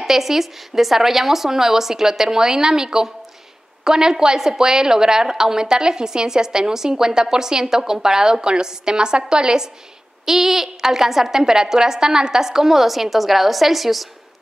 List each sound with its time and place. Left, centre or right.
0.0 s a woman's voice: centre
10.2 s speech: centre